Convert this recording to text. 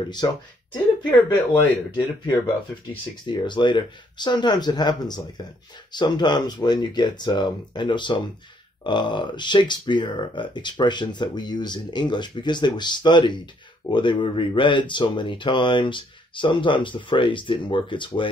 So did appear a bit later, did appear about 50, 60 years later. Sometimes it happens like that. Sometimes when you get, I know some Shakespeare expressions that we use in English, because they were studied or they were reread so many times, sometimes the phrase didn't work its way.